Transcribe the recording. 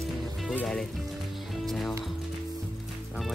นี่ครับตัวใหญ่เลย แล้วเรามา